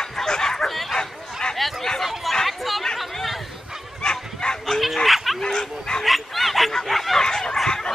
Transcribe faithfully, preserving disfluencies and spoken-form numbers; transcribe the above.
Jeg skulle se, hvor lang tid om at komme ud. Nej, jeg må tale.